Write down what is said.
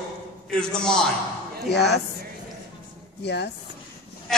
is the mind. Yes. Yes.